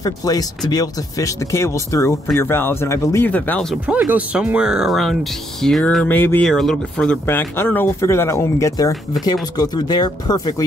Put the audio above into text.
Place to be able to fish the cables through for your valves, and I believe the valves will probably go somewhere around here maybe, or a little bit further back. I don't know, we'll figure that out when we get there. The cables go through there perfectly.